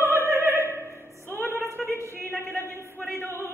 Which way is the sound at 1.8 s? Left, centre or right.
Centre.